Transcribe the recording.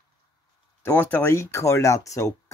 Da ist der Ricola-Zucker.